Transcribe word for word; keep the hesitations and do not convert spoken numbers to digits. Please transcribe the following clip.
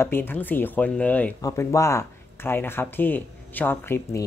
ปินทั้งสี่คนเลยเอาเป็นว่าใครนะครับที่ชอบคลิปนี้